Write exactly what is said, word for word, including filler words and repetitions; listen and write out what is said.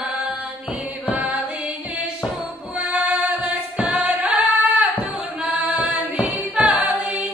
Mani baliņi šūpoles karā tur mani baliņi.